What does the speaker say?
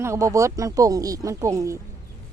มันก็บ่เบิด มันป่งอีก มันป่งอีก.